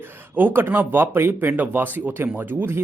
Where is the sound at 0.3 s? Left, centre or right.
Right.